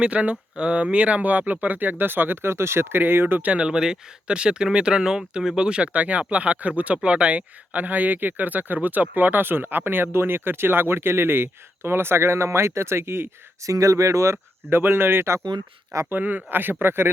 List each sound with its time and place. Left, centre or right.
0.0 s speech: right
3.5 s speech: centre; by 13.2 s right
13.7 s speech: right
14.7 s speech: right
16.0 s speech: right